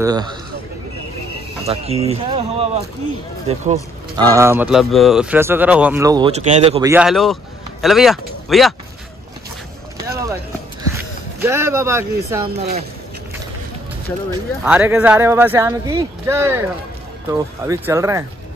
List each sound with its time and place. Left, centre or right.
0.0 s speech: centre
1.7 s speech: right
4.3 s speech: centre
6.9 s speech: centre
10.0 s clip-clop: centre
10.8 s speech: centre
14.6 s speech: centre